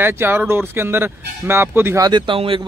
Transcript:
है चारों डोर्स के अंदर, मैं आपको दिखा देता हूँ एक।